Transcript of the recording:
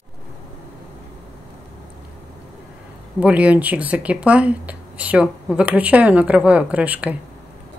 Бульончик закипает. Все, выключаю, накрываю крышкой.